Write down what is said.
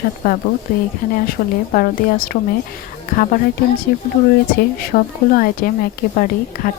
পাবো। তো এখানে আসলে বারদী আশ্রমে খাবার আইটেম যেগুলো রয়েছে সবগুলো আইটেম একেবারেই খাঁটি।